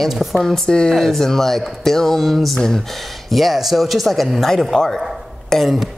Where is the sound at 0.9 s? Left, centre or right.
Centre.